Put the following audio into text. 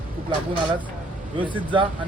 खूप लांबून आलास, व्यवस्थित जा आणि.